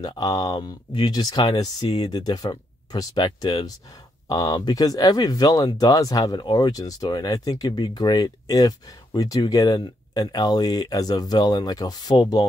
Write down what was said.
You just kind of see the different perspectives, because every villain does have an origin story, and I think it'd be great if we do get an Ellie as a villain, like a full-blown